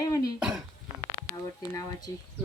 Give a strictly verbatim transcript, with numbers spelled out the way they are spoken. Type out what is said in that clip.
म्हणे आवडती नावाची.